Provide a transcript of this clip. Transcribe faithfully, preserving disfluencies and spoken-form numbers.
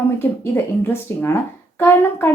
ഇത് ഇൻട്രസ്റ്റിംഗ് ആണ്. കാരണം.